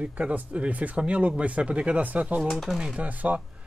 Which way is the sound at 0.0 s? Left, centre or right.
Right.